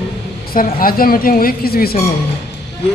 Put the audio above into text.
Sir, आज जो meeting हुई किस विषय में हुई? ये।